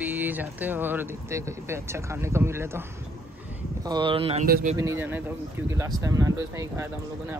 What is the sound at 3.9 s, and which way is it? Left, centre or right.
Speech, centre.